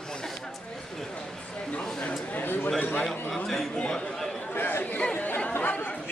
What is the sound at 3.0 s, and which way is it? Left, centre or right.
Speech, centre.